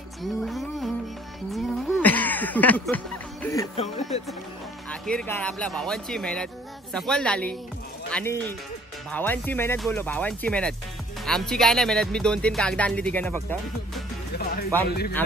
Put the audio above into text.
अखेरकार आपल्या भावांची मेहनत सफल झाली. आणि भावांची मेहनत बोललो, भावांची मेहनत, आमची काय नाही मेहनत. मी दोन तीन कागद आणली तिकडनं फक्त, पण.